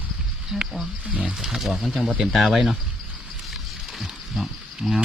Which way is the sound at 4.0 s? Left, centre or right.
Centre.